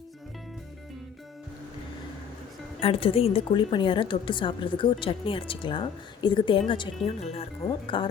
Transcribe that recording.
அடுத்தது இந்த குழி பணியாரம் தொட்டு சாப்பிட்றதுக்கு ஒரு சட்னி அரைச்சிக்கலாம். இதுக்கு தேங்காய் சட்னியும் நல்லாயிருக்கும். கார